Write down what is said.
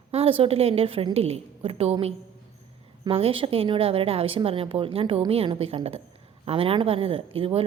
ആ റിസോർട്ടിലെ എന്റെ ഒരു ഫ്രണ്ടില്ലേ, ഒരു ടോമി. മകേഷൊക്കെ എന്നോട് അവരുടെ ആവശ്യം പറഞ്ഞപ്പോൾ ഞാൻ ടോമിയാണ് പോയി കണ്ടത്. അവനാണ് പറഞ്ഞത് ഇതുപോലെ.